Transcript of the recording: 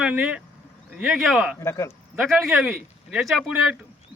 हे घ्यावा, दखल घ्यावी. याच्या पुढे.